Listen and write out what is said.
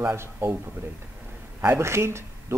Openbreken. Hij begint door.